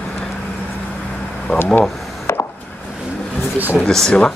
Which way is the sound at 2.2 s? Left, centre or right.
Left.